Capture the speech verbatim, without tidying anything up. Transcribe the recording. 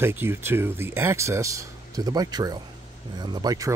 Take you to the access to the bike trail. And the bike trail.